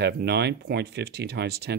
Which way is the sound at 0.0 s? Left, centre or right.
Right.